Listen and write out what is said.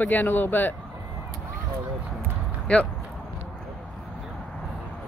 Again a little bit. Oh, that's Yep.